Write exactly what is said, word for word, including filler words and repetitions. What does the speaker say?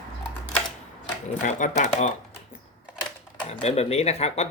นะครับก็ตัดออก เป็นแบบนี้นะครับก็